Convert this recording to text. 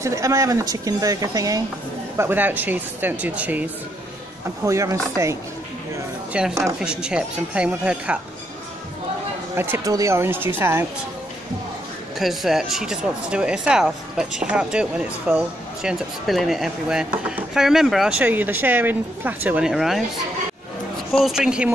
Am I having a chicken burger thingy? But without cheese, don't do cheese. And Paul, you're having steak. Yeah. Jennifer's having fish and chips and playing with her cup. I tipped all the orange juice out because she just wants to do it herself, but she can't do it when it's full. She ends up spilling it everywhere. If I remember, I'll show you the sharing platter when it arrives. Paul's drinking.